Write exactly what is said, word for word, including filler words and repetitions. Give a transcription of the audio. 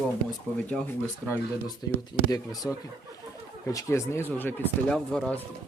Ось повитягували з краю, де достають, індик високий. Качки знизу вже підстеляв два рази.